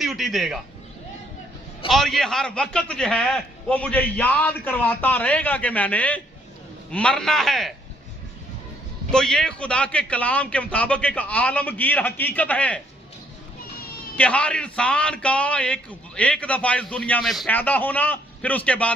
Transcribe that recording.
Duty देगा और ये हर वक्त जो है वो मुझे याद करवाता रहेगा कि मैंने मरना है। तो ये खुदा के कलाम के मुताबिक एक आलमगीर हकीकत है कि हर इंसान का एक एक दफा इस दुनिया में पैदा होना, फिर उसके बाद।